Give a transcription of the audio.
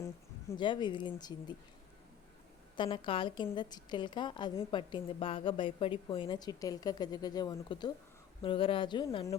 పంజా విదిలించింది. తన కాలు కింద చిట్టెలుక అదిమిపట్టింది. బాగా భయపడిపోయిన చిట్టెలుక గజగజ వణుకుతూ మృగరాజూ! నన్ను